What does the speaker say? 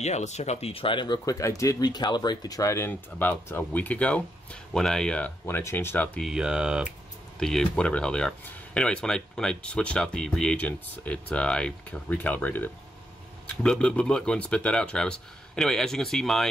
Yeah, let's check out the Trident real quick. I did recalibrate the Trident about a week ago when I changed out the whatever the hell they are. Anyways, when I switched out the reagents, I recalibrated it. Blah, blah, blah, blah. Go ahead and spit that out, Travis. Anyway, as you can see, my